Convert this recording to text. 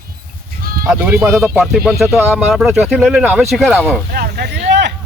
આ દોરી પાસે તો પરતી બનશે તો આ મારા આપણે ચોથી લઈ લઈને આવે શિખર આવે.